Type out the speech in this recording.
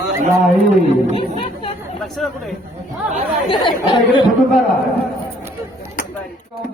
नाही. आता इकडे फोटो काढा.